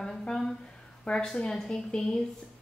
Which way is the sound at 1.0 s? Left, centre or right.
Centre.